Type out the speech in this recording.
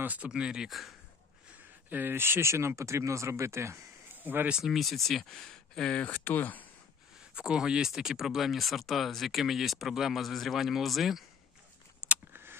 Наступний рік. Ще що нам потрібно зробити у вересні місяці, в кого є такі проблемні сорта, з якими є проблема з визріванням лози.